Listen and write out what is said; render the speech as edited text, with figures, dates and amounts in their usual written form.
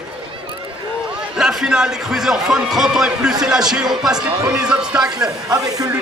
La finale des cruisers femmes 30 ans et plus est lâchée. On passe les premiers obstacles avec.